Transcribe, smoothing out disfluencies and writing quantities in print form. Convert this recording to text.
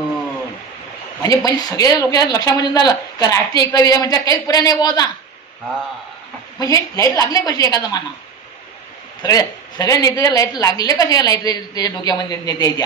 म्हणजे म्हणजे सगळ्या लोकांच्या लक्षामध्ये झालं का राष्ट्रीय एकता विजय म्हणजे काहीच पर्याय नाही बुवा आता. म्हणजे लाईट लागले कसे एका जमाना, सगळ्या सगळ्या नेत्याच्या लाईट लागले कसे लाईट त्याच्या डोक्यामध्ये नेत्याच्या.